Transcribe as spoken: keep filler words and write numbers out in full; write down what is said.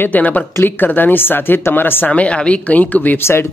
તેના પર ક્લિક કરતાની સાથે તમારા સામે આવી કંઈક વેબસાઇટ.